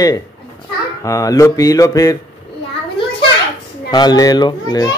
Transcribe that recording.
हाँ लो P low फिर। हाँ ले लो ले।